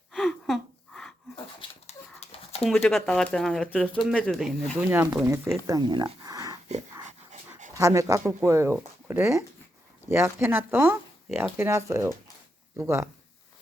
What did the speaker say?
고무줄 갖다 갔잖아. 좀 매줘야 되겠네. 눈이 안 보이네, 세상에나. 다음에 깎을 거예요. 그래? 예약해놨어? 예약해놨어요. 누가?